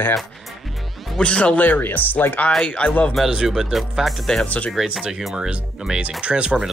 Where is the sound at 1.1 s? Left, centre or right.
Left.